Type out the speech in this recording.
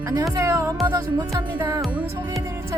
안녕하세요. 엄마더 중고차입니다. 오늘 소개해드릴 차.